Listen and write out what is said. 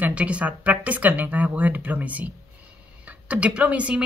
Country के साथ practice करने का है वो है डिप्लोमेसी। तो डिप्लोमेसी में